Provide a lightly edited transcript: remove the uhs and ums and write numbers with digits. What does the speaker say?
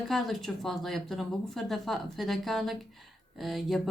Fedakarlık çok fazla yaptırım. Bu fedakarlık.